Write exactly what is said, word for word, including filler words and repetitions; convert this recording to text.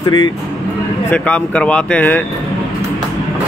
मिस्त्री से काम करवाते हैं।